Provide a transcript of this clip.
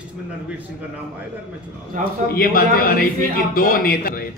में नरवीर सिंह का नाम आएगा, मैं चुनाव। ये बातें आ रही थी कि दो नेता रहे।